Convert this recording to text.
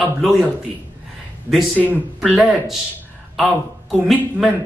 Of loyalty, the same pledge of commitment.